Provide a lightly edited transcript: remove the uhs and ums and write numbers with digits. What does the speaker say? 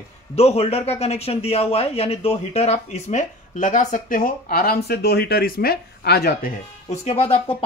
दो होल्डर का कनेक्शन दिया हुआ है, यानी दो हीटर आप इसमें लगा सकते हो, आराम से दो हीटर इसमें आ जाते हैं। उसके बाद आपको।